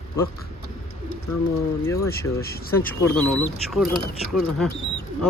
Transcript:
Bak. Tamam, yavaş yavaş. Sen çık oradan oğlum. Çık oradan. Çık oradan. Heh. Al.